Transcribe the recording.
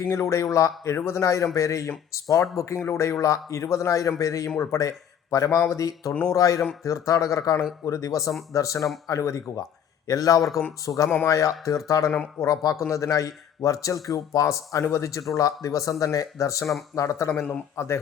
ബുക്കിംഗിലൂടെയുള്ള 70,000 പേരെയും സ്പോട്ട് ബുക്കിംഗിലൂടെയുള്ള 20,000 പേരെയും ഉൾപ്പെടെ പരമാവധി 90,000 തീർത്ഥാടകർക്കാണ് ഒരു ദിവസം ദർശനം അനുവദിക്കുക. എല്ലാവർക്കും സുഗമമായ തീർത്ഥാടനം ഉറപ്പാക്കുന്നതിനായി virtual queue pass അനുവദിച്ചിട്ടുള്ള ദിവസം തന്നെ ദർശനം നടത്തണമെന്നും അദ്ദേഹം.